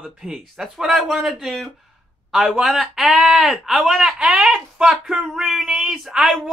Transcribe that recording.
Piece. That's what I want to do. I want to add. I want to add, fuckaroonies. I